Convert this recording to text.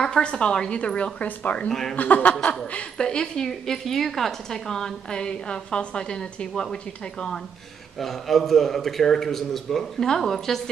First of all, are you the real Chris Barton? I am the real Chris Barton. But if you got to take on a false identity, what would you take on? Of the characters in this book? No, of just